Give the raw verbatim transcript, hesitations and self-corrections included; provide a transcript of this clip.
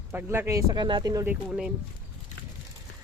Paglaki, saka natin uli kunin.